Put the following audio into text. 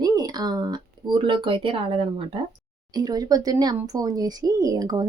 ఊర్లోకి అయితే రాలేదనమాట. ఈరోజు పొద్దున్నే అమ్మ ఫోన్ చేసి గోదావరి.